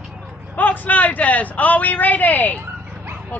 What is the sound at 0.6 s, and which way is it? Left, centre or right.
A man's voice, left.